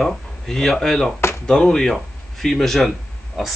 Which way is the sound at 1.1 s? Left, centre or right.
Left.